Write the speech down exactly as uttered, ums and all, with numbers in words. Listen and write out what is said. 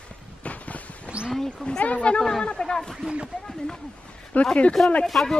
Ay, cómo se lo Espérense, no me van a pegar. Donde pegan me enojo. Look at Like.